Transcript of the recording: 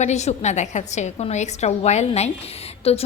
শুকনা দেখাচ্ছে, কোনো এক্সট্রা অয়েল নাই। তো।